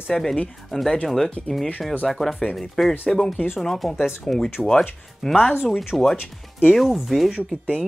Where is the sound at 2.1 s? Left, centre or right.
Centre.